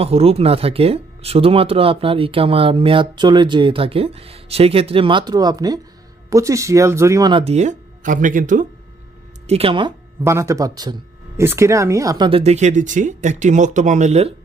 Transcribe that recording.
হুরুপ না থাকে, শুধুমাত্র আপনার ইকামার মেয়াদ চলে যেয়ে থাকে, সেই ক্ষেত্রে মাত্র আপনি 25 রিয়াল জরিমানা দিয়ে আপনি কিন্তু ইকামা বানাতে পারছেন। স্ক্রিনে আমি আপনাদের দেখিয়ে দিচ্ছি একটি মক্তব আমেলের।